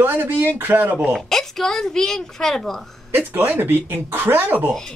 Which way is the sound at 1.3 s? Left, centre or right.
Centre.